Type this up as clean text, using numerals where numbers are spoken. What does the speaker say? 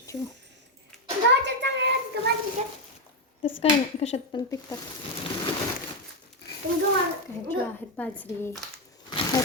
गव्हाच्या चांगल्या आहेत का बाजरीच्या? तसं काय नाही, कशात पण पिकतात. गव्हा. ह्याची आहेत बाजरी.